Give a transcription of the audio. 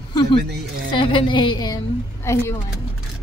7 a.m. 7 a.m. Ayun.